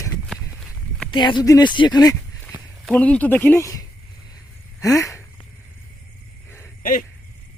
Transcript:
তো এতদিন এসছি এখানে, কোনোদিন তো দেখিনি। হ্যাঁ। এই।